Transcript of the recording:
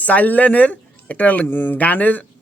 4 লাইনের একটা গানের।